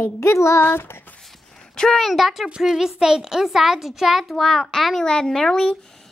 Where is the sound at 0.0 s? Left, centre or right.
Left.